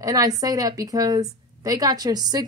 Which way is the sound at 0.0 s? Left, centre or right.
Centre.